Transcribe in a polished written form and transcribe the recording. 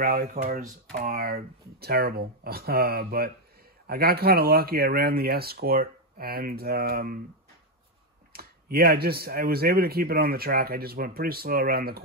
Rally cars are terrible, but I got kind of lucky. I ran the Escort, and yeah, I was able to keep it on the track. I just went pretty slow around the